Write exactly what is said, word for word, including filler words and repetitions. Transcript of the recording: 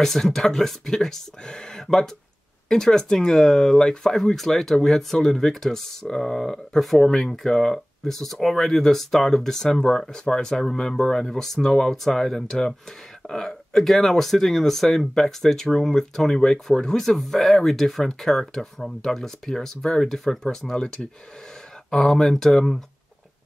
And Douglas Pearce. But interesting, uh, like five weeks later, we had Sol Invictus uh, performing. Uh, this was already the start of December, as far as I remember, and it was snow outside. And uh, uh, again, I was sitting in the same backstage room with Tony Wakeford, who is a very different character from Douglas Pearce, very different personality. Um, and um,